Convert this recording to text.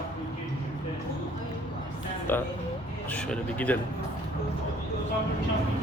Da şöyle bir gidelim.